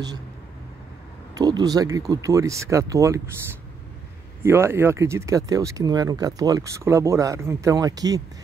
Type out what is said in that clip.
Todos os agricultores católicos, e eu acredito que até os que não eram católicos colaboraram. Então aqui